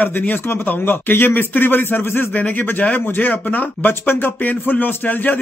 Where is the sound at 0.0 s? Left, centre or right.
Left.